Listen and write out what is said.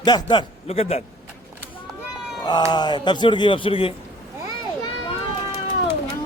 There, there, look at that. Pepsi കൊടുക്കി, Pepsi കൊടുക്കി.